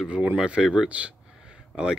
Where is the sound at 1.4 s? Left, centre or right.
Centre.